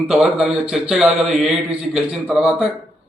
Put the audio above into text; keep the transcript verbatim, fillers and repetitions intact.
ఇంతవరకు దాని మీద చర్చ కాదు కదా. ఏఐటీసీ గెలిచిన తర్వాత.